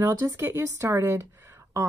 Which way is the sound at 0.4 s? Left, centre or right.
Right.